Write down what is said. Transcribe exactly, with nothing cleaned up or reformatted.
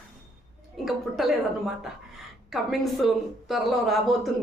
ఇంకా పుట్టలేదన్నమాట. Coming soon, త్వరలో రాబోతుంది.